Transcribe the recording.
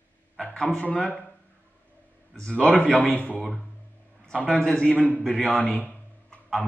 That comes from that. There's a lot of yummy food. Sometimes there's even biryani. I'm